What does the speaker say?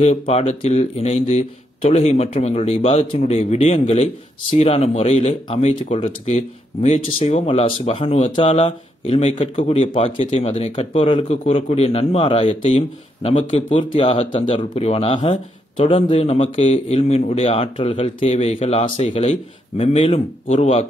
பாடத்தில் இணைந்து தொழுகை மற்றும் எங்களுடைய இபாதத்தினுடைய விடயங்களை சீரான முறையிலே அமைத்துக் கொள்றதுக்கு முயற்சி செய்வோம். அல்லாஹ் சுப்ஹானஹு வ தஆலா இல்மை கற்கக்கூடிய பாக்கியத்தையும் அதனை கற்பவர்களுக்கு கூறக்கூடிய நன்மாராயத்தையும் நமக்கு பூர்த்தியாக தந்தருள் புரிவானாக. தொடர்ந்து நமக்கு இல்மின் உடைய ஆற்றல்கள், தேவைகள், ஆசைகளை மென்மேலும் உருவாக்க.